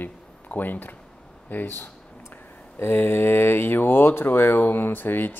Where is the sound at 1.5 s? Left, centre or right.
Left.